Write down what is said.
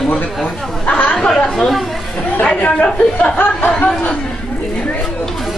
Amor de Poncho. Ajá, con razón. Ay, no, no.